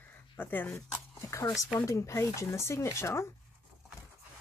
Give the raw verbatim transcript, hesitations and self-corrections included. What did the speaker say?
But then the corresponding page in the signature.